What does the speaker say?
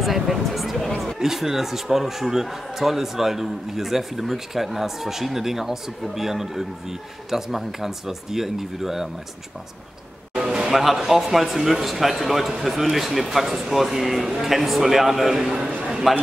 Sein möchtest. Ich finde, dass die Sporthochschule toll ist, weil du hier sehr viele Möglichkeiten hast, verschiedene Dinge auszuprobieren und irgendwie das machen kannst, was dir individuell am meisten Spaß macht. Man hat oftmals die Möglichkeit, die Leute persönlich in den Praxiskursen kennenzulernen. Man